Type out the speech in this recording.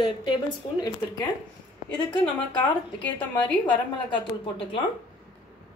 Table spoon எடுத்திருக்கேன். இதுக்கு நம்ம காரத்துக்கு ஏற்ற மாதிரி வரமிளகாய் தூள் போட்டுக்கலாம்.